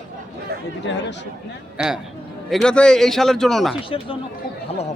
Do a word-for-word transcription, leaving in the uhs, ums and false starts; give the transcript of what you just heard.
এই দুটো হলো শুকনা। হ্যাঁ, এগুলো তো এই- এই সালের জন্য না। পঁচিশের জন্য খুব ভালো হবে।